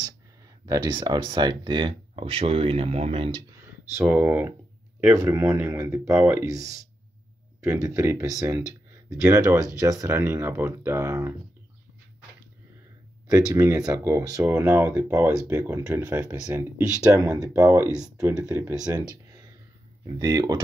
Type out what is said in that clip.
That is outside there. I'll show you in a moment. So every morning when the power is 23%, the generator was just running about 30 minutes ago. So now the power is back on 25%. Each time when the power is 23%, the